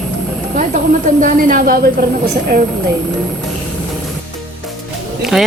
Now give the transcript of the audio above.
Kahit ako matanda na, nababay pa rin ako sa airplane. Kaya.